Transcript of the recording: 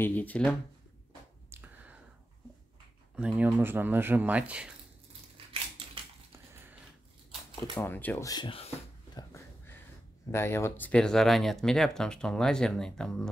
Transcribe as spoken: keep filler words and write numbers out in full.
Смирителем. На нее нужно нажимать. Куда он делся? Так. Да, я вот теперь заранее отмеряю, потому что он лазерный. Там.